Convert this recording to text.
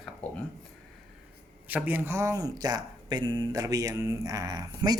ครับผม ระเบียงห้องจะเป็นระเบียงไม่